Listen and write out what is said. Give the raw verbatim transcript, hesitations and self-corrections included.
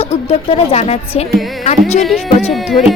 উদ্যোক্তারা জানাচ্ছেন, আটচল্লিশ বছর ধরে।